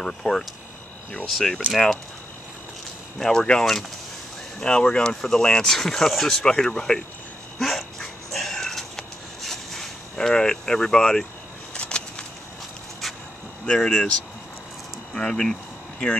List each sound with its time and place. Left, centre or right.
0.0 s speech: centre
1.7 s speech: centre
3.2 s speech: centre
7.5 s dog: centre
11.7 s a sound: left
13.7 s speech: centre
15.1 s speech: centre